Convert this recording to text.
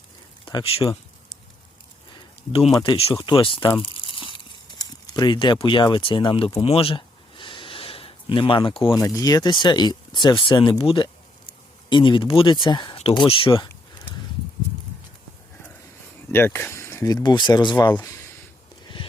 Так що думати, що хтось там прийде, появиться і нам допоможе, нема на кого надіятися, і це все не буде і не відбудеться, того що як відбувся розвал.